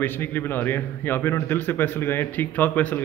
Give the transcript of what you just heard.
बेचने के लिए बना रहे हैं। यहाँ पे इन्होंने दिल से पैसे लगाए हैं, ठीक ठाक पैसे लगाए।